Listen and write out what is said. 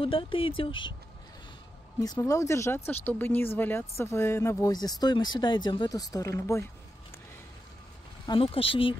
Куда ты идешь? Не смогла удержаться, чтобы не изваляться в навозе. Стой, мы сюда идем, в эту сторону, бой. А ну-ка, шви.